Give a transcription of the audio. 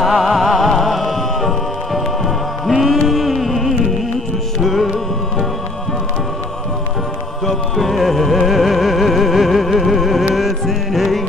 To serve the present age.